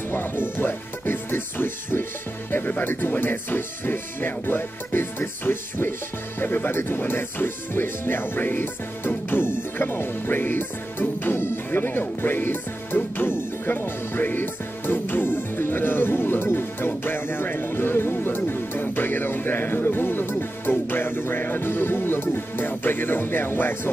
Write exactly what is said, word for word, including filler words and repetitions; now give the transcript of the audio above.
Wobble, what is this swish swish? Everybody doing that swish swish. Now what is this swish swish? Everybody doing that swish swish. Now raise the roof. Come on, raise the roof. Here we go. Raise the roof. Come on, raise the roof. Do the hula hoop. Go round and round. Do the hula hoop. Now break it on down. Do the hula hoop. Go round and round. Do the hula hoop. Now break it on down. Wax on.